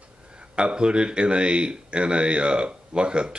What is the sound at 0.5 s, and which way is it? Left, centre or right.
Speech, right.